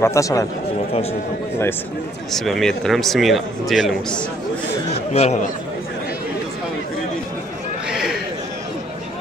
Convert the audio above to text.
14000. 14. الله يسخر. 700 درهم سمينه ديال الموس. مرحبا.